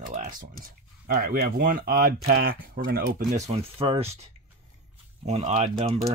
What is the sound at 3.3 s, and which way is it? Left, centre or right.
Speech, right.